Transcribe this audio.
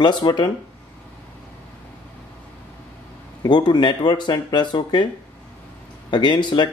Plus button, go to networks and press OK. Again select